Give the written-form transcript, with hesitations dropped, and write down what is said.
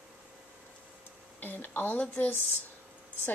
And all of this